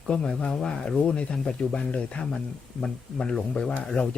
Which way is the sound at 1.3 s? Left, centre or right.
Centre.